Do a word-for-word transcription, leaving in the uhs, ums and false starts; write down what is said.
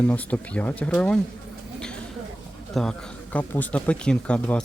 дев'яносто п'ять гривень. Так, капуста пекінка.